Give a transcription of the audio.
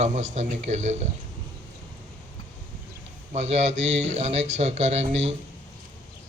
ग्रामस्थांनी केलेलं आहे. माझ्या आधी अनेक सहकाऱ्यांनी.